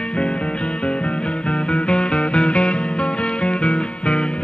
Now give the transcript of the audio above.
(no speech)